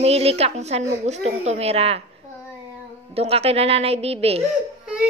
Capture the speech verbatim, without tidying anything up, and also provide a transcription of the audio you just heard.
Pumili ka kung saan mo gustong tumira. Doon ka kila Nanay Bibe.